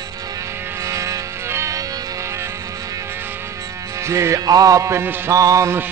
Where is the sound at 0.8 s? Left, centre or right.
Right.